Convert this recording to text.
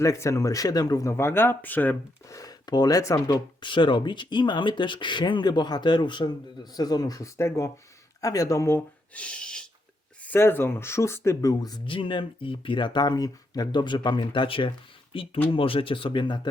Lekcja numer 7, równowaga. Polecam do przerobić. I mamy też Księgę Bohaterów sezonu szóstego. A wiadomo, sezon szósty był z Dżinem i piratami, jak dobrze pamiętacie. I tu możecie sobie na